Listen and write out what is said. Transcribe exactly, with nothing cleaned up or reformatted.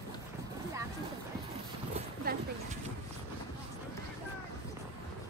This is actually so good. Best thing ever.